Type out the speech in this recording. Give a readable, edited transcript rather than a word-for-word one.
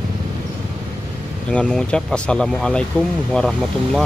Dengan mengucap assalamualaikum warahmatullahi.